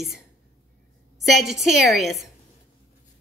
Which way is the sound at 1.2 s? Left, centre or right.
Centre.